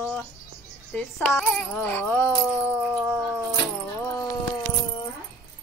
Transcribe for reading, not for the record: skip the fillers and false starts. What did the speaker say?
ते।